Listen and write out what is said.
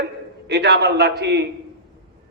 এটা আমার লাঠি।